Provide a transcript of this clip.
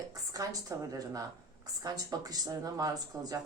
Kıskanç tavırlarına, kıskanç bakışlarına maruz kalacak.